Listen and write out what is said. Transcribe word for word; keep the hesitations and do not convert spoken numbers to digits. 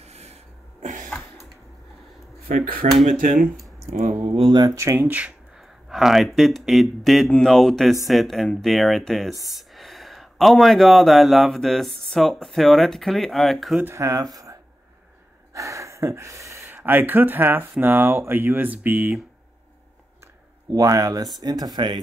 If I cram it in, well, will that change? I did, it did notice it, and there it is. Oh my god, I love this. So theoretically, I could have I could have now a U S B wireless interface.